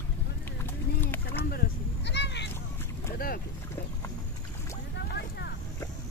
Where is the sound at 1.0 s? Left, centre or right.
Centre.